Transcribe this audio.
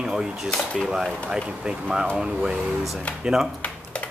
Or you just be like, I can think my own ways, and you know?